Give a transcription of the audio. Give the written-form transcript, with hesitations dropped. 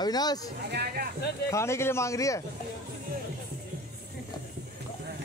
अविनाश खाने के लिए मांग रही है।